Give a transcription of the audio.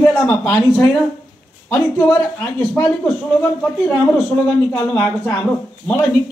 बेलामा पानी छैन। अनि त्यो भएर यसपालिको स्लोगन कति राम्रो स्लोगन निकाल्नु भएको छ हाम्रो, मलाई।